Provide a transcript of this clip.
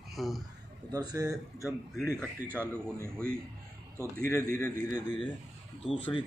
उधर से जब भीड़ इकट्ठी चालू होनी हुई तो धीरे धीरे धीरे धीरे दूसरी।